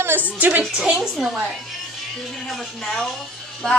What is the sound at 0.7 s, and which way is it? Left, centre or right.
Speech, centre.